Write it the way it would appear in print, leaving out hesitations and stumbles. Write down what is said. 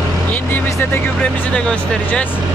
İndiğimizde de gübremizi de göstereceğiz.